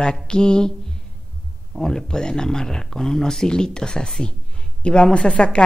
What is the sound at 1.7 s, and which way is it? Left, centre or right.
A woman's voice, centre.